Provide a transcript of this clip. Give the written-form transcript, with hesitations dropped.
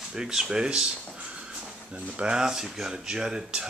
Big space. In the bath, you've got a jetted tub.